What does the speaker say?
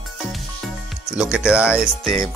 Lo que te da este.